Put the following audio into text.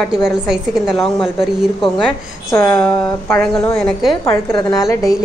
காட்டி விரல் சைஸுக்கு இந்த லாங் மல்பரி இருக்குங்க. ஸோ பழங்களும் எனக்கு பழுக்கிறதுனால டெய்லி.